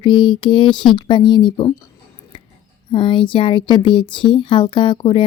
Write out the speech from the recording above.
Sheet বানিয়ে নিব। এই যে আরেকটা দিয়েছি, হালকা করে।